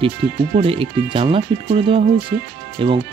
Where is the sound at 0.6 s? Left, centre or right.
Right.